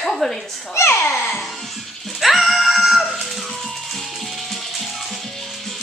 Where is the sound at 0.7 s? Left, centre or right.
Left.